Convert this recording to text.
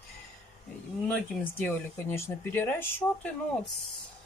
Многим сделали, конечно, перерасчеты, но вот.